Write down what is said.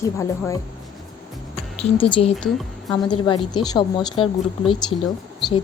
ভালো হয়। কিন্তু যেহেতু আমাদের বাড়িতে সব মশলার গুঁড়োগুলোই ছিল, সেহেতু।